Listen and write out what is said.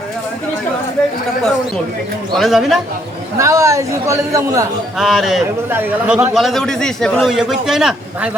College যাবি না? না ভাই, কলেজে যাবো না। আরে নতুন কলেজে উঠেছিস, সেগুলো ইয়ে করতে হয় না? ভাই।